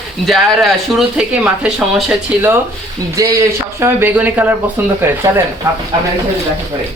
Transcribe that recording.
যার শুরু থেকে মাথায় সমস্যা ছিল, যে সবসময় বেগুনি কালার পছন্দ করে। চলেন আপনার সাথে দেখা করে।